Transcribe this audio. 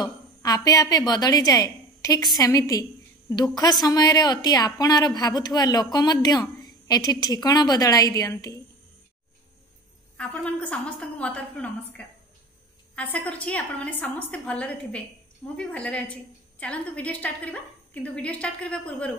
ଆପେ ଆପେ ବଦଳିଯାଏ, ଠିକ୍ ସେମିତି ଦୁଃଖ ସମୟରେ ଅତି ଆପଣାର ଭାବୁଥିବା ଲୋକ ମଧ୍ୟ ଏଠି ଠିକଣା ବଦଳାଇ ଦିଅନ୍ତି। ଆପଣମାନଙ୍କୁ ସମସ୍ତଙ୍କୁ ମୋ ତରଫରୁ ନମସ୍କାର। ଆଶା କରୁଛି ଆପଣମାନେ ସମସ୍ତେ ଭଲରେ ଥିବେ। ମୁଁ ବି ଭଲରେ ଅଛି। ଚାଲନ୍ତୁ ଭିଡ଼ିଓ ଷ୍ଟାର୍ଟ କରିବା। କିନ୍ତୁ ଭିଡ଼ିଓ ଷ୍ଟାର୍ଟ କରିବା ପୂର୍ବରୁ